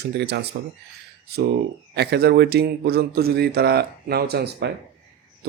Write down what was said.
থেকে চান্স পাবে। So 1000 waiting পর্যন্ত যদি তারা নাও চান্স পায়, তো।